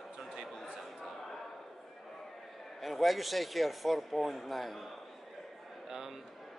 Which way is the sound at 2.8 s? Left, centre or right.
Centre.